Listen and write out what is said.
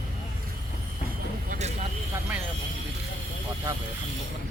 ชาร์จไม่เลยครับผมถอดชาร์จเลยมัน